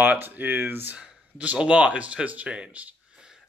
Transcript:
Is just a lot has changed.